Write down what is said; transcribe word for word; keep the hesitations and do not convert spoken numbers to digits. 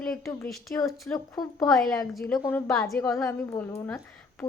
একটু বৃষ্টি হচ্ছিলো, খুব ভয় লাগছিলো, কোনো বাজে কথা আমি বলবো না।